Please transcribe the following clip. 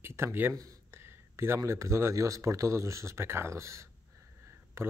Y también pidámosle perdón a Dios por todos nuestros pecados. Por